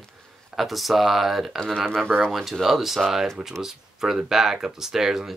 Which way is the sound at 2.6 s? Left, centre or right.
Centre.